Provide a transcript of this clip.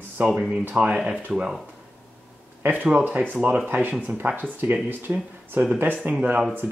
Solving the entire F2L. F2L takes a lot of patience and practice to get used to, so the best thing that I would suggest